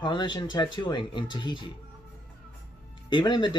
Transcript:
Polynesian tattooing in Tahiti. Even in the